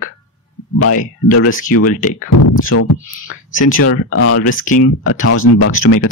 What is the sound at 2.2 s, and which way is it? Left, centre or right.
Speech, left.